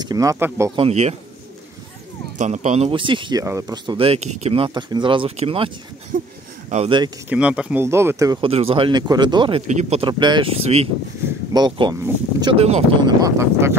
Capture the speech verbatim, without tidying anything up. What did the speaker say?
Кімнатах балкон є. Та, напевно, в усіх є, але просто в деяких кімнатах він зразу в кімнаті. А в деяких кімнатах Молдови ти виходиш в загальний коридор і тоді потрапляєш в свій балкон. Ну, нічого дивного в тому нема, так, так.